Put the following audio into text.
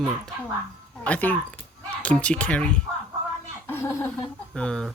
I think kimchi curry.